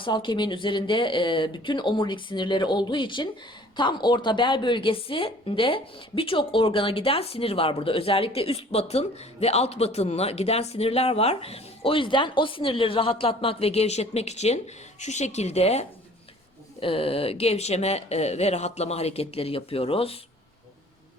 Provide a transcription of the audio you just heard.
Kemiğin üzerinde bütün omurilik sinirleri olduğu için tam orta bel bölgesinde birçok organa giden sinir var burada. Özellikle üst batın ve alt batınına giden sinirler var. O yüzden o sinirleri rahatlatmak ve gevşetmek için şu şekilde gevşeme ve rahatlama hareketleri yapıyoruz.